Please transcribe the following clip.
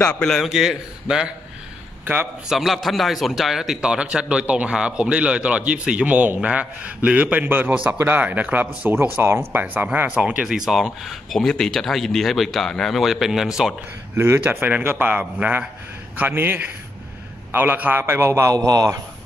ดับไปเลยเมื่อกี้นะ ครับสำหรับท่านใดสนใจนะติดต่อทักแชทโดยตรงหาผมได้เลยตลอด 24 ชั่วโมงนะฮะหรือเป็นเบอร์โทรศัพท์ก็ได้นะครับ 062-835-2742 ผมเฮียตีจัดให้ยินดีให้บริการนะไม่ว่าจะเป็นเงินสด หรือจัดไฟแนนซ์ก็ตามนะฮะคันนี้ เอาราคาไปเบาๆพอ